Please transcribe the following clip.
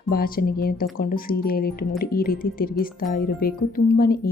ಬಾಚಣಿಗೆಯನ್ನು ತಗೊಂಡು ಸೀರೆಯಲ್ಲಿಟ್ಟು ನೋಡಿ ಈ ರೀತಿ ತಿರುಗಿಸ್ತಾ ಇರಬೇಕು. ತುಂಬಾ.